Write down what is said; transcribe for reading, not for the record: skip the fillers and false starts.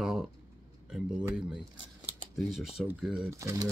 And believe me, these are so good. And